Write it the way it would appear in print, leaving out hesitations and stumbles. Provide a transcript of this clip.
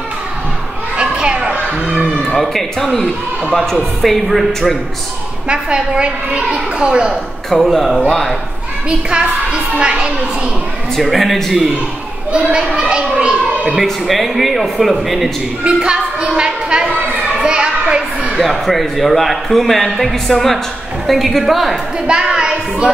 And carrot. Okay, tell me about your favorite drinks. My favorite drink is cola. Cola, why? Because it's my energy. It's your energy. It makes me angry. It makes you angry or full of energy? Because in my class they are crazy. They are crazy. All right, cool, man. Thank you so much. Thank you. Goodbye. Goodbye. Goodbye.